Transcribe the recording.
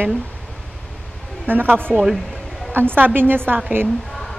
Na naka-fold. Ang sabi niya sa akin,